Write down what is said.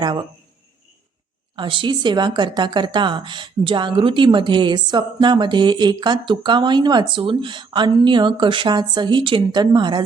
करावं. अशी सेवा करता करता जागृतीमध्ये, स्वप्नामध्ये एका तुकामाईन वाचून अन्य कशाचंही चिंतन महाराज.